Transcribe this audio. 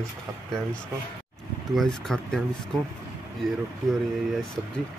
खाते हैं इसको। तो गाइस खाते हैं इसको, ये रोटी और ये है सब्जी।